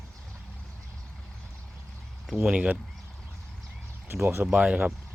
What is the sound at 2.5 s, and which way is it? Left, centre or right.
Speech, right.